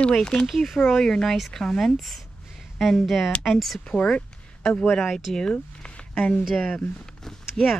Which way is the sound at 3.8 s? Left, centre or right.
Left.